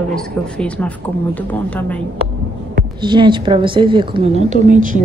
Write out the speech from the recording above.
Vez que eu fiz, mas ficou muito bom também. Gente, pra vocês verem como eu não tô mentindo.